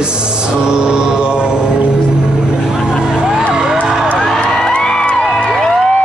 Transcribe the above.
Slow.